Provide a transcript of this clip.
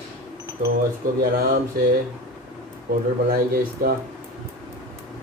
तो इसको भी आराम से पाउडर बनाएंगे इसका।